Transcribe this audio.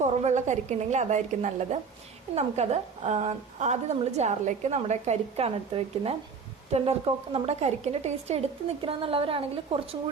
കുറവുള്ള കരിക്കുണ്ടെങ്കിൽ അതായിരിക്കും നല്ലത്. നമുക്കത് ആദ്യം നമ്മൾ ജാറിലേക്ക് നമ്മുടെ കരിക്കാണ് എടുത്ത് വെക്കുന്നത്. ടെൻഡർ നമ്മുടെ കരിക്കിന്റെ ടേസ്റ്റ് എടുത്ത് നിൽക്കണം എന്നുള്ളവരാണെങ്കിൽ കുറച്ചും കൂടി.